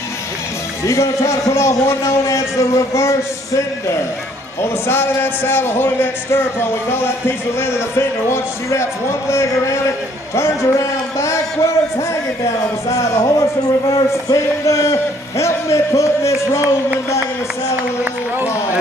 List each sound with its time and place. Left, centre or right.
0.8 s speech: left
4.6 s speech: left
12.4 s speech: left